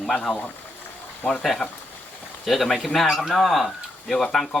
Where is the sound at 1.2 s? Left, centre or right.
Left.